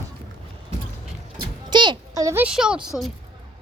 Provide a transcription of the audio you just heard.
Ty, ale weź się odsuń.